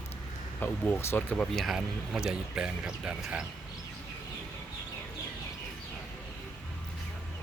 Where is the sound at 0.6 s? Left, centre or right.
Left.